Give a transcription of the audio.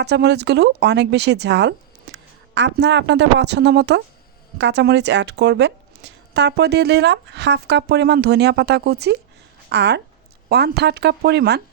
কাঁচামরিচগুলো অনেক বেশি ঝাল, আপনারা আপনাদের পছন্দ মতো কাঁচামরিচ অ্যাড করবেন। তারপর দিয়ে দিলাম হাফ কাপ পরিমাণ ধনিয়া পাতা কুচি আর 1/3 কাপ পরিমাণ।